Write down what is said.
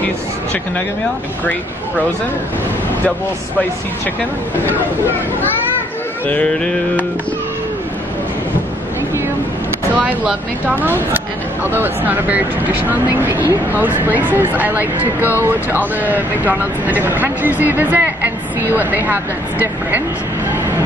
Piece chicken nugget meal, a great frozen, double spicy chicken. There it is. Thank you. So I love McDonald's, and although it's not a very traditional thing to eat most places, I like to go to all the McDonald's in the different countries we visit and see what they have that's different.